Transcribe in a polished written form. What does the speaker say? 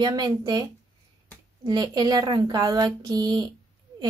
Obviamente le he arrancado aquí.